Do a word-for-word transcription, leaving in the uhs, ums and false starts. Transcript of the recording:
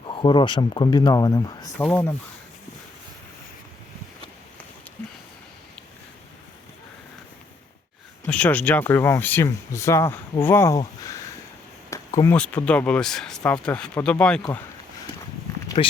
Хорошим комбінованим салоном. Ну що ж, дякую вам всім за увагу. Кому сподобалось, ставте вподобайку.